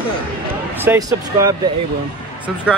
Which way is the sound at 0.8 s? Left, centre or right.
Centre.